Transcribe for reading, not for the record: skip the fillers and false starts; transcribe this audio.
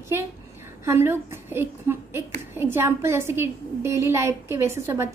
देखिए, हम लोग एक एग्जाम्पल जैसे कि डेली लाइफ के बेसिस पे।